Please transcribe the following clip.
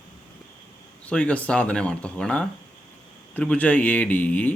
So ಈಗ ಸಾಧನೆ ಮಾಡ್ತಾ ಹೋಗೋಣ. ತ್ರಿಭುಜ ADE.